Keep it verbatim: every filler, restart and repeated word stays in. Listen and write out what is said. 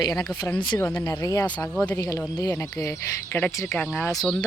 எனக்கு ஃப்ரெண்ட்ஸுக்கு வந்து நிறையா சகோதரிகள் வந்து எனக்கு கிடச்சிருக்காங்க. சொந்த.